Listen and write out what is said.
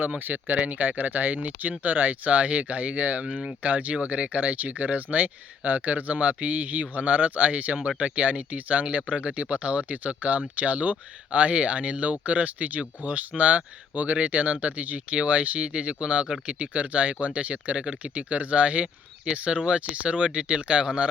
मग शेतकऱ्यांनी काय करायचं आहे, निश्चिंत राहायचं आहे. काही काळजी वगैरे करायची गरज नाही. कर्जमाफी ही होणारच आहे 100% आणि ती चांगल्या प्रगतीपथावर तिचं काम चालू आहे आणि लवकरच तिची घोषणा वगैरे, त्यानंतर तिची KYC, त्याचे कोणाकडे किती कर्ज आहे, कोणत्या शेतकऱ्याकडे किती कर्ज आहे, ते सर्वची सर्व डिटेल काय होणार.